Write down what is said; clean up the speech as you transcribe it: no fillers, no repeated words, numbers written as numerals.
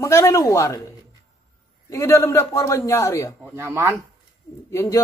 Mangkana luar. Ini dâlem dâpor bânnya' rèya. Oh, nyaman. Yèn.